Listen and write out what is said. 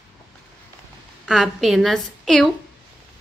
Apenas eu.